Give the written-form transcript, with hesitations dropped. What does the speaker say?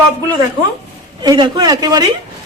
টবগুলো দেখো, এই দেখো একেবারেই।